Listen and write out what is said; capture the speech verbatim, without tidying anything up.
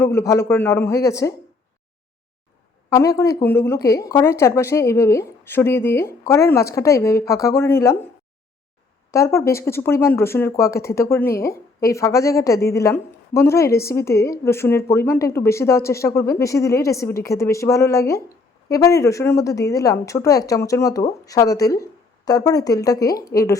কুমড়োগুলো ভালো করে নরম হয়ে গেছে। আমি এখন এই কুমড়োগুলোকে কড়াইয়ের চারপাশে এইভাবে সরিয়ে দিয়ে কড়াইয়ের মাঝখানটা এইভাবে ফাঁকা করে নিলাম। তারপর বেশ কিছু পরিমাণ রসুনের কোয়াকে থেতো করে নিয়ে এই ফাঁকা জায়গাটা দিয়ে দিলাম। বন্ধুরা, এই রেসিপিতে রসুনের পরিমাণটা একটু বেশি দেওয়ার চেষ্টা করবেন, বেশি দিলেই রেসিপিটি খেতে বেশি ভালো লাগে। এবার এই রসুনের মধ্যে দিয়ে দিলাম ছোটো এক চামচের মতো সাদা তেল। তারপর এই তেলটাকে এই রসুন।